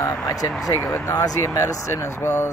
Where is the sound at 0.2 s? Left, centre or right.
Left.